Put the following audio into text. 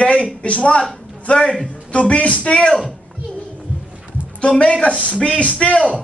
Is what? Third, to be still. To make us be still.